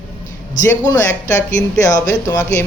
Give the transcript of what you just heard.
যে কোনো একটা কিনতে হবে তোমাকে।